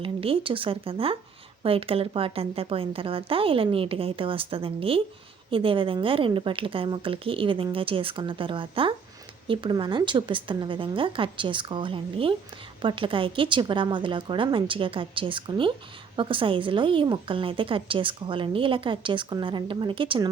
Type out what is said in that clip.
చూసారు కదా, white colour part అంతా పోయిన తర్వాత ఇలా నీట్గా అయితే వస్తుందండి. ఇదే విధంగా రెండు పొట్లకాయ ముక్కలకి ఈ విధంగా చేసుకున్న తర్వాత ఇప్పుడు మనం చూపిస్తున్న విధంగా కట్ చేసుకోవాలండి. పొట్లకాయకి చివర మొదల కూడా మంచిగా కట్ చేసుకుని ఒక సైజులో ఈ ముక్కలను అయితే కట్ చేసుకోవాలండి. ఇలా కట్ చేసుకున్నారంటే మనకి చిన్న